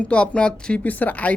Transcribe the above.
কিন্তু আপনার থ্রি পিসের।